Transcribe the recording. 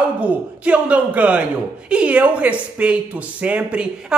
Algo que eu não ganho. E eu respeito sempre.